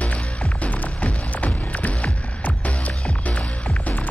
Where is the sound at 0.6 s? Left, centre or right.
Left.